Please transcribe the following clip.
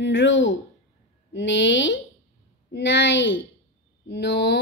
రు, నే, నై, నో.